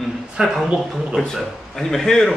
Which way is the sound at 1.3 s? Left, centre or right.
Centre.